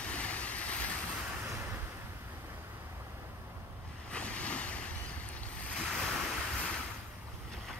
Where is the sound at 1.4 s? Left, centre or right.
Right.